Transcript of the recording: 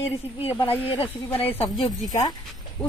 Recipe बनाइए, recipe बनाइए सब्जी उब्जी का।